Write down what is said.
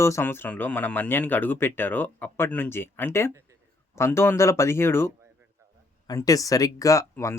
సంవత్సరంలో మన మన్యానికి అడుగు పెట్టారో అప్పటి నుంచి, అంటే 1917, అంటే సరిగ్గా 100.